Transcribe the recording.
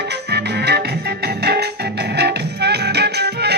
(no speech)